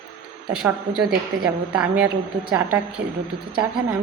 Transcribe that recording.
তা ছট পুজো দেখতে যাব। তা আমি আর রুদ্র চাটা খেয়ে, রুদ্র তো চা খায় না। আমি।